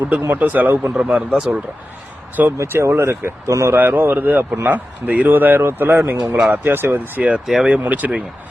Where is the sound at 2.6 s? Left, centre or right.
Right.